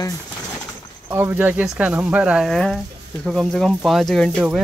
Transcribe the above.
अब जाके इसका नंबर आया है, इसको कम से कम 5 घंटे हो गए।